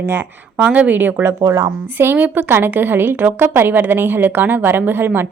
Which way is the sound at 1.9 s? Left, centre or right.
Right.